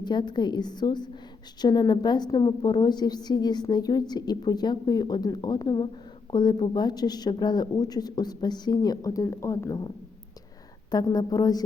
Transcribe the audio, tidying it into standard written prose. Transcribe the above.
Дитятка Ісус, що на небесному порозі всі дізнаються і подякують один одному, коли побачать, що брали участь у спасінні один одного. Так на порозі.